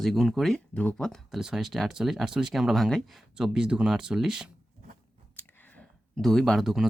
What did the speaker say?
যদি গুণ করি ধ্রুবক পদ, তাহলে 6 আষ্টে 48, 48কে আমরা ভাঙাই, 24 দুগুণ 48, 2, 12 দুগুণ।